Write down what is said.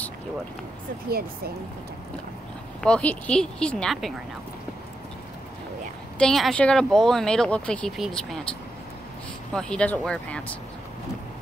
He would. Except he had to stay and protect the car. Well, he's napping right now. Oh, yeah. Dang it, I should've got a bowl and made it look like he peed his pants. Well, he doesn't wear pants.